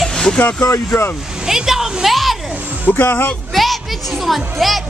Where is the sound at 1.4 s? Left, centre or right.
Centre.